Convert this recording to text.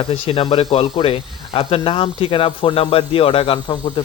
আপনি সেই নাম্বারে কল করে আপনার নাম, ঠিকানা, ফোন নাম্বার দিয়ে অর্ডার কনফার্ম করতে।